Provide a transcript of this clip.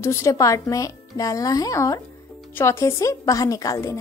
दूसरे पार्ट में डालना है और चौथे से बाहर निकाल देना।